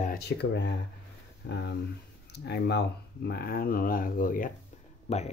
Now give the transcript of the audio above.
Chiếc camera iMount mã nó là GS7.